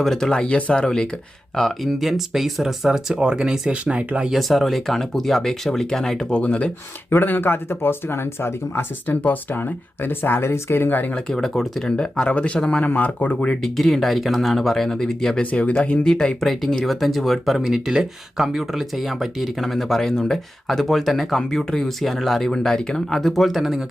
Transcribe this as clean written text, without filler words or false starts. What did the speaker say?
തിരുവനന്തപുരത്തുള്ള ISROയിലേക്ക്, Indian space research organisation ആയിട്ടുള്ള ISROയിലേക്കാണ് പുതിയ അപേക്ഷ വിളിക്കാനായിട്ട് പോകുന്നത്. ഇവിടെ നിങ്ങൾക്ക് ആദ്യത്തെ പോസ്റ്റ് കാണാൻ സാധിക്കും. അസിസ്റ്റൻറ്റ് പോസ്റ്റാണ്. അതിന്റെ സാലറി സ്കെയിലും കാര്യങ്ങളൊക്കെ ഇവിടെ കൊടുത്തിട്ടുണ്ട്. 60% മാർക്കോട് കൂടി ഡിഗ്രി ഉണ്ടായിരിക്കണം എന്നാണ് പറയുന്നത് വിദ്യാഭ്യാസ യോഗ്യത. Hindi type writing 25 word per മിനിറ്റിൽ കമ്പ്യൂട്ടറിൽ ചെയ്യാൻ പറ്റിയിരിക്കണമെന്ന് പറയുന്നുണ്ട്. അതുപോലെ തന്നെ കമ്പ്യൂട്ടർ യൂസ് ചെയ്യാനുള്ള അറിവുണ്ടായിരിക്കണം. അതുപോലെ തന്നെ നിങ്ങൾക്ക്